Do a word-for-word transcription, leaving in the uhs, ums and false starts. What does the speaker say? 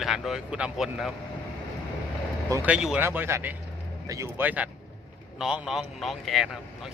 ริหารโดยคุณอำพลนะครับ ผมเคยอยู่นะครับบริษัทนี้ แต่อยู่บริษัท น้องน้องน้องแกนะครับน้อง